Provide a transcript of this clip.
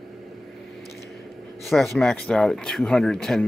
So that's maxed out at 210